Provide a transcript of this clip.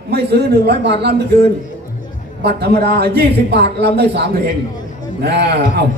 ไม่ซื้อ100 บาทลำทุกคืน บัตรธรรมดา20 บาทลำได้3 เพลงนะเอา